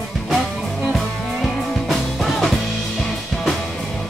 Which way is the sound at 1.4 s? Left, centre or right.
Centre.